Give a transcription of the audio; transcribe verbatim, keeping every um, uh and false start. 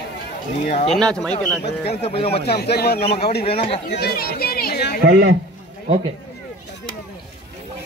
என்னாச்சு மைக் என்னாச்சு? கேன்சல் பண்ணி மச்சான், சரி நம்ம கபடி வேணாம். Hello okay.